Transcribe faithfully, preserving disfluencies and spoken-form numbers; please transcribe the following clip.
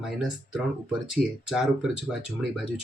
Minus ત્રણ ઉપર છીએ. ચાર ઉપર જવા જમણી બાજુ.